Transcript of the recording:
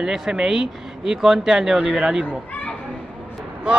El FMI y contra el neoliberalismo.